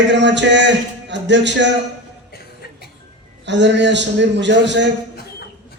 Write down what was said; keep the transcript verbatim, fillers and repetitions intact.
कार्यक्रमाचे अध्यक्ष आदरणीय समीर मुजावर साहेब.